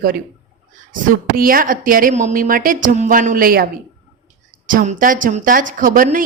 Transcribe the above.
કર્યું. સુપ્રિયા અત્યારે મમ્મી માટે જમવાનું લઈ આવી. જમતા જમતા જ ખબર નહીં.